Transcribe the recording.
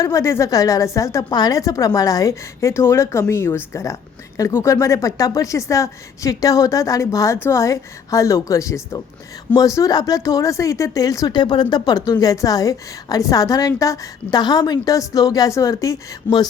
कुकरमध्ये जर करणार असाल तर पाण्याचं प्रमाण आहे हे थोडं कमी यूज करा, कारण कुकरमध्ये पट्टापट शिट्ट्या होतात आणि भात जो आहे हा लवकर शिजतो. मसूर आपला थोडंसं इथे तेल सुटेपर्यंत परतून घ्यायचं आहे आणि साधारणतः 10 मिनटं स्लो गॅसवरती मसूर.